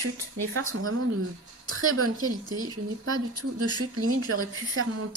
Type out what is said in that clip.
Les fards sont vraiment de très bonne qualité. Je n'ai pas du tout de chute. Limite, j'aurais pu faire monter.